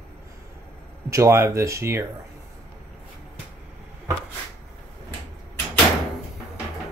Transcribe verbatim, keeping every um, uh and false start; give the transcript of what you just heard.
July of this year.